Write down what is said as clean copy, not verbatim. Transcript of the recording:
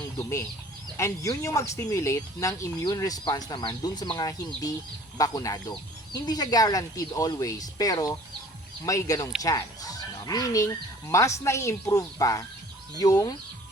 Dumi. And yun yung mag-stimulate ng immune response naman dun sa mga hindi bakunado. Hindi siya guaranteed always, pero may ganong chance. No? Meaning, mas nai-improve pa yung